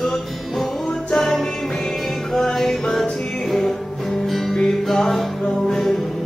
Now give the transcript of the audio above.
สุดหัวใจไม่มีใครมาเทียบ เปรียบรักเราเล่น